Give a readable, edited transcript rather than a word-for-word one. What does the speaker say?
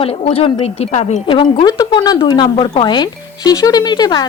ফলে ওজন বৃদ্ধি পাবে। এবং গুরুত্বপূর্ণ 2 নম্বর পয়েন্ট, শিশুর ইমিউনিটি।